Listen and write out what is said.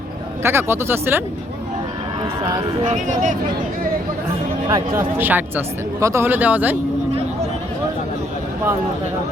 কাকা কত চাচ্ছিলেন? 60 চাচ্ছেন। কত হলে দেওয়া যায়?